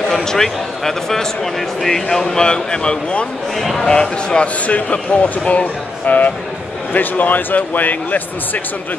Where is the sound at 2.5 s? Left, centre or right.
Left.